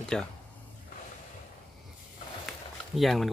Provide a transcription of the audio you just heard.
Chờ. Giang mình.